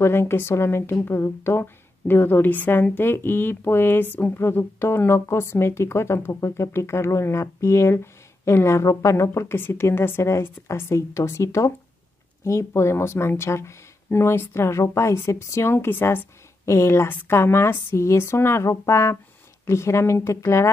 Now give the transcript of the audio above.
Recuerden que es solamente un producto deodorizante y pues un producto no cosmético, tampoco hay que aplicarlo en la piel, en la ropa, ¿no? Porque sí tiende a ser aceitosito y podemos manchar nuestra ropa, a excepción quizás las camas. Si es una ropa ligeramente clara,